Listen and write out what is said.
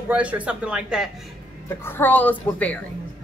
Brush or something like that, the curls will vary.